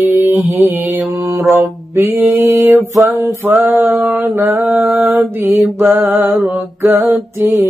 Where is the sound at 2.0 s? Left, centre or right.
Right.